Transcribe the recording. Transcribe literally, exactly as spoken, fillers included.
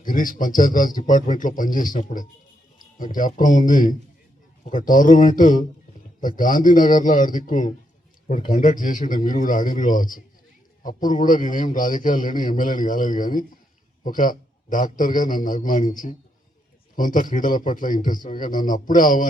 గిరీష్ పంచాయతీరాజ్ డిపార్ట్మెంట్లో పనిచేసినప్పుడే నాకు జ్ఞాపకం ఉంది. ఒక టోర్నమెంట్ గాంధీనగర్లో ఆడి దిక్కు ఒకటి కండక్ట్ చేసిండే, మీరు కూడా ఆడిన కావచ్చు. అప్పుడు కూడా నేనేం రాజకీయాలు లేను, ఎమ్మెల్యేని కాలేదు, కానీ ఒక డాక్టర్గా నన్ను అభిమానించి కొంత క్రీడల పట్ల ఇంట్రెస్ట్గా నన్ను అప్పుడే ఆహ్వానించి.